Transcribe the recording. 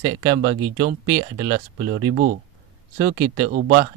Setkan bagi JomPay adalah 10,000. So kita ubah.